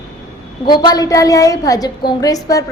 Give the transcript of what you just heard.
ગોપાલ ઇટાલિયાએ ભાજપ કોંગ્રેસ પર.